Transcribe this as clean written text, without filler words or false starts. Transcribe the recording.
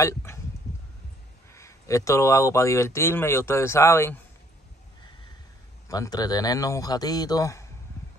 Esto lo hago para divertirme, ya ustedes saben. Para entretenernos un ratito.